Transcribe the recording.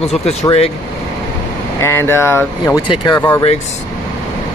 With this rig, and you know, we take care of our rigs.